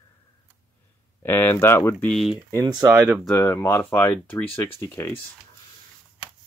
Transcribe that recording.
And that would be inside of the modified 360 case.